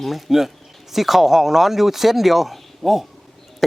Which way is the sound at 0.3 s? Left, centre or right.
Centre.